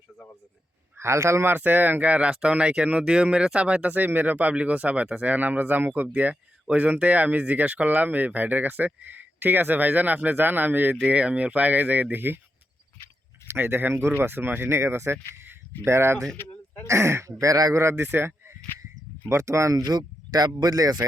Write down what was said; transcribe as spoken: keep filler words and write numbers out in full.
হাল ঠাল মারছে, এনকা রাস্তাও নাইকে, নদীও মেরে চাপাইতাছে, মেরে পাবলিকও চাপাইতাছে। এখন আমরা জামু খুব দিয়ে ওই জন্যে আমি জিজ্ঞেস করলাম এই ভাইটার কাছে। ঠিক আছে ভাইজান, আপনি যান, আমি এদিকে আমি অল্প আগে জায়গায় দেখি। এই দেখেন গরু বাছুর মাসি নিয়ে গেছে, বেড়া বেড়া গোড়া দিছে। বর্তমান যুগটা বদলে গেছে।